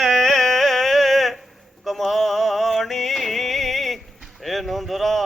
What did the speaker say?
કમાણી એ નંદરા.